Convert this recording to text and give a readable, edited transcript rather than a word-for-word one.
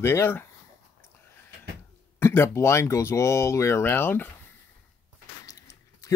There. That blind goes all the way around.